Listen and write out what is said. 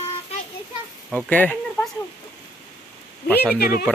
Oke. Pasang dulu.